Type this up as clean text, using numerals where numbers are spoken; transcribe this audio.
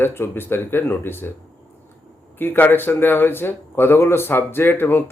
24 তারিখের নোটিশে। কি কারেকশন দেওয়া হয়েছে? কতগুলো সাবজেক্ট এবং